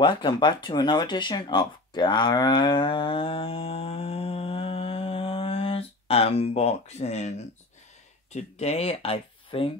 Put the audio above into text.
Welcome back to another edition of Gareth's Unboxings. Today I think